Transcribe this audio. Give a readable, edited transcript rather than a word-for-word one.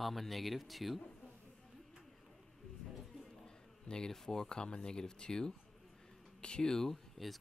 Comma negative 2, negative 4 comma negative 2. Q is